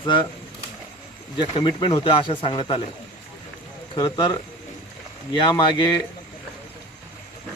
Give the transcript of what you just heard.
ज्या कमिटमेंट होत्या अशा सांगण्यात आल्या. खरं तर यामागे.